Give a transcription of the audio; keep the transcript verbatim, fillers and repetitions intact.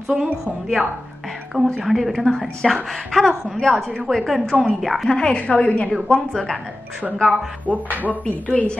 棕红调。哎呀，跟我嘴上这个真的很像，它的红调其实会更重一点。你看它也是稍微有一点这个光泽感的唇膏，我我比对一下。